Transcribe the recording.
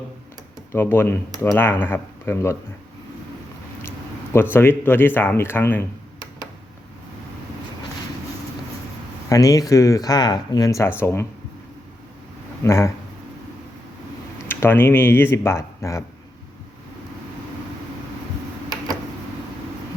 ตัวบนตัวล่างนะครับ เพิ่มลด กดสวิตช์ตัวที่ 3 อีกครั้งหนึ่ง อันนี้คือค่าเงินสะสม นะฮะ ตอนนี้มี 20 บาทนะครับ